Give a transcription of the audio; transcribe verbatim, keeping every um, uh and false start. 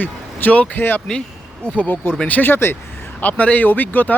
চোখে আপনি উপভোগ করবেন। সে সাথে আপনার এই অভিজ্ঞতা।